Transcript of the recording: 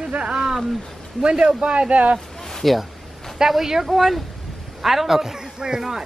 The window by the... Yeah. That way you're going? I don't know if it's this way or not.